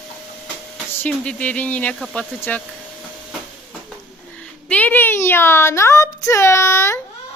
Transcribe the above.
Şimdi Derin yine kapatacak. Derin ya, ne yaptın?